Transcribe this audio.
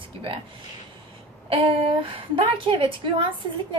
Gibi. Der ki evet, güvensizlik.